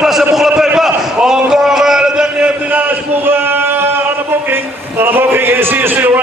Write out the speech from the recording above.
Place pour le Pays-Bas. Encore le dernier virage pour Anna Bocking. Anna Bocking is here still.